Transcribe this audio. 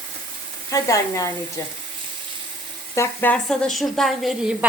Hadi anneanneciğim. Bak ben sana şuradan vereyim. Bak.